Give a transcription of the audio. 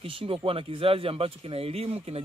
Kishindwa kuwa na kizazi ambacho kina elimu, kina.